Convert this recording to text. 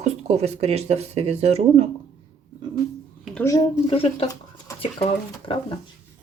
Хустковий, скоріш за все, візерунок. Дуже, дуже так цікаво, правда?